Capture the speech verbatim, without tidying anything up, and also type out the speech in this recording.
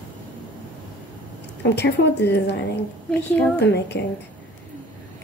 I'm careful with the designing. Just Thank you. Not the making.